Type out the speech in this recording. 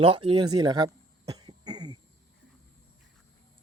เลาะอยู่จั่งซี้แหละครับ